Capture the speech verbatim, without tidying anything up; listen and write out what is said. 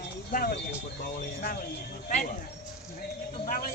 Bavaliya. Popat Bavaliya. Bavaliya. તો બાવળિયા.